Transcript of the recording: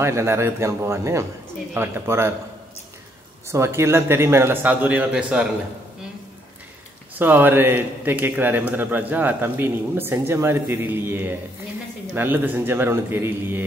இல்லை நரகத்துக்கு அனுப்புவான்னு அவர்கிட்ட போகிறார். ஸோ வக்கீல்லாம் தெரியுமே, நல்லா சாதுரியமாக பேசுவாருன்னு. ஸோ அவர்கிட்ட கேட்குறாரு யமதர்மராஜா, தம்பி நீ ஒன்றும் செஞ்ச மாதிரி தெரியலையே, நல்லது செஞ்ச மாதிரி ஒன்றும் தெரியலையே.